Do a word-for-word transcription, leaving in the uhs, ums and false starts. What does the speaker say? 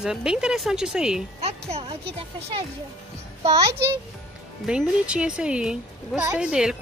Bem interessante isso aí. Aqui, ó. Aqui tá fechadinho. Pode? Bem bonitinho esse aí. Gostei Pode? Dele.